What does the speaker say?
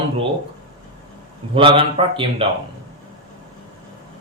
Broke, Bhola Grandpa came down.